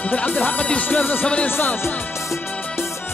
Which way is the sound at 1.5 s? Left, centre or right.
Left.